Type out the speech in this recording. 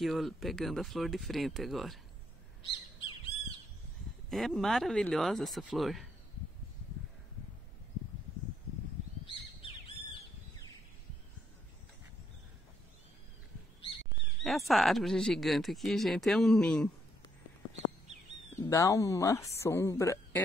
E eu pegando a flor de frente agora. É maravilhosa essa flor. Essa árvore gigante aqui, gente, é um nim. Dá uma sombra.